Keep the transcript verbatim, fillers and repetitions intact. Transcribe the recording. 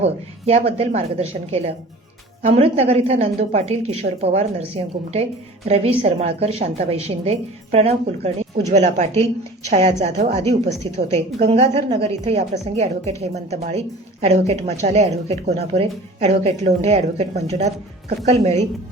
याबद्दल मार्गदर्शन केलं. अमृतनगर इथं नंदू पाटील, किशोर पवार, नरसिंह गुमटे, रवी सरमाळकर, शांताबाई शिंदे, प्रणव कुलकर्णी, उज्ज्वला पाटील, छाया जाधव आदी उपस्थित होते. गंगाधर नगर इथं याप्रसंगी advocate Hemant Mali, advocate Machale, advocate Konapure, advocate Londhe, advocate Manjunath Kakkalmeli.